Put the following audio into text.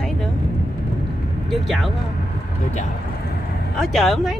Thấy nữa. Vô chợ phải không? Vô chợ. Ở trời không thấy.